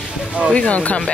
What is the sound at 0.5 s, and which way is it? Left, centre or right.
Speech, left.